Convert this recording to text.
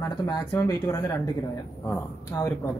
അതിനകത്ത് maximum wait പറയുന്നത് 2 കിലോയാണ്. ആണോ? ആ ഒരു പ്രോഗ്രാം.